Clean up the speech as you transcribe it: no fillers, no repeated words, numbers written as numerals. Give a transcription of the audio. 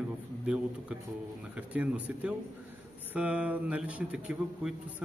В делото като на хартиен носител са налични такива, които са